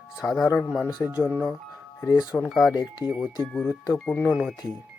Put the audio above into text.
সাধারণ মানুষের জন্য রেশন কার্ড একটি অতি গুরুত্বপূর্ণ নথি।